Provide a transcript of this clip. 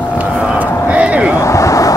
Hey!